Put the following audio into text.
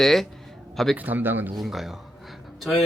바베큐 담당은 누군가요? 저의.